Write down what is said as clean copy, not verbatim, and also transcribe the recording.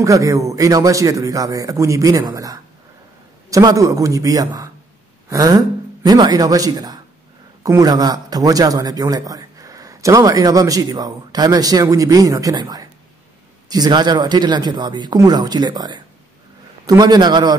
ခက်ခဲကိုအိမ်တော်ဘက်ရှိတဲ့သူတွေကပဲအကူအညီပေးနိုင်မှာမလား။ကျမသူ့ကိုအကူအညီပေးရမှာ။ဟမ်မင်းမအိမ်တော်ဘက်ရှိသလား။ကုမူရာကသဘောကျစွာနဲ့ပြုံးလိုက်ပါတယ်။ကျမမှာအိမ်တော်ဘက်မရှိသေးပါဘူး။ဒါပေမဲ့ရှင်အကူအညီပေးရင်တော့ဖြစ်နိုင်ပါတယ်။ဒီစကားကြတော့အထိတ်တလန့်ဖြစ်သွားပြီးကုမူရာကိုကြည့်လိုက်ပါတယ်။သူမမျက်နှာကတော့